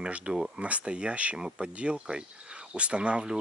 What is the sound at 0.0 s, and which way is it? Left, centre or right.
Speech, right.